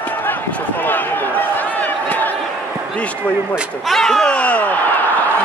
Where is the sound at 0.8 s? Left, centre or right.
Left.